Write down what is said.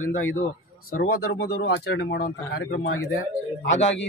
ಇದು ಸರ್ವಧರ್ಮದವರು ಆಚರಣೆ ಮಾಡುವಂಥ ಕಾರ್ಯಕ್ರಮ ಆಗಿದೆ. ಹಾಗಾಗಿ.